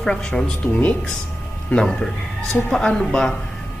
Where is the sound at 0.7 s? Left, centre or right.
Left.